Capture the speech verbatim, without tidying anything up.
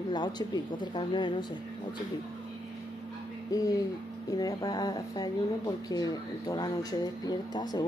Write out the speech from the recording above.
Las ocho y pico, cerca de las nueve, no sé, las ocho y pico. Y, y no voy a hacer ayuno porque toda la noche despierta, seguro.